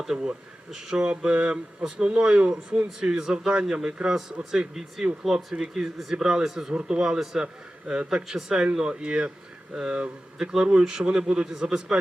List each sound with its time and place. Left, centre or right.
0.0 s speech: centre
5.2 s speech: centre
8.3 s speech: centre